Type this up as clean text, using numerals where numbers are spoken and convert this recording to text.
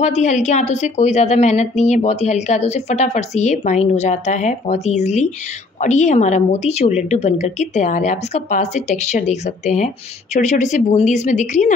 बहुत ही हल्के हाथों से, कोई ज़्यादा मेहनत नहीं है, बहुत ही हल्के हाथों से फटाफट से ये बाइंड हो जाता है बहुत ही ईजिली। और ये हमारा मोतीचूर लड्डू बन करके तैयार है। आप इसका पास से टेक्सचर देख सकते हैं, छोटे छोटे से बूंदी इसमें दिख रही है ना।